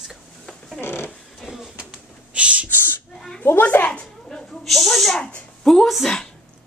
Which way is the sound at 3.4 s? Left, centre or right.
Left.